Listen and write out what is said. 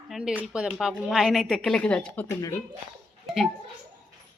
రండి వెళ్ళిపోదాం. పాపం మా ఆయన అయితే ఎక్కలేక చచ్చిపోతున్నాడు.